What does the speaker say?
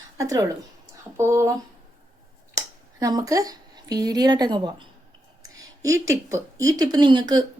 അത്രേ ഉള്ളൂ. അപ്പോൾ നമുക്ക് വീഡിയോയിലോട്ടങ്ങ് പോവാം. ഈ ടിപ്പ് നിങ്ങൾക്ക്.